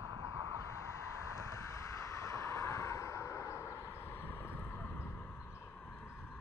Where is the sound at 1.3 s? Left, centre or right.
Left.